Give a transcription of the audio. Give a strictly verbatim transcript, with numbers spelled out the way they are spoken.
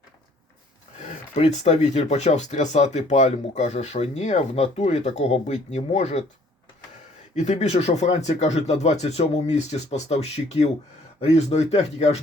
Представитель почав стрясати пальму, каже, що ні, в натурі такого быть не може. І тим більше, що Франція, кажуть, на двадцять сьомому місці з поставщиків різної техніки, аж.